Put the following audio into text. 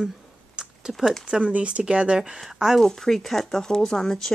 to put some of these together. I will pre-cut the holes on the chip.